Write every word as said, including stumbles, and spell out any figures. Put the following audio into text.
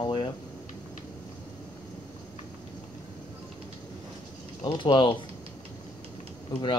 All the way up. Level twelve. Moving up.